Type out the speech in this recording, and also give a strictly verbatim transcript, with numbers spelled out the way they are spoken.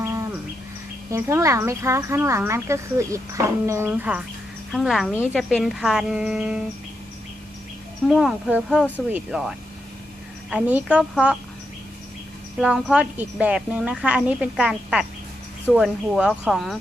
ม เห็นข้างหลังไหมคะ ข้างหลังนั่นก็คืออีกพันหนึ่งค่ะ ข้างหลังนี้จะเป็นพันธุ์ ม่วง Purple Sweet Lord อันนี้ก็เพาะ ลองเพาะอีกแบบหนึ่งนะคะ อันนี้เป็นการตัดส่วนหัวของ